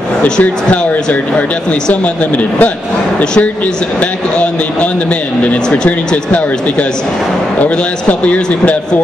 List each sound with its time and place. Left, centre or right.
0.2 s speech: left
5.4 s speech: left
8.1 s speech: left